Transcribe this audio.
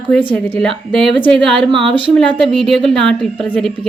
ചെയ്തിട്ടില്ല. ദയവ് ചെയ്ത് ആരും ആവശ്യമില്ലാത്ത വീഡിയോകൾ നാട്ടിൽ പ്രചരിപ്പിക്കരുത്.